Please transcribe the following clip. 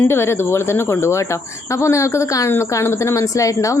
വരെ ഇതുപോലെ തന്നെ കൊണ്ടുപോകാം കേട്ടോ. അപ്പോൾ നിങ്ങൾക്കത് കാണുമ്പോൾ തന്നെ മനസ്സിലായിട്ടുണ്ടാവും.